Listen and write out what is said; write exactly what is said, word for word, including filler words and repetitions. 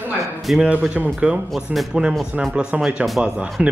Imediat după ce mâncăm, o să ne punem, o să ne amplasăm aici baza. Ne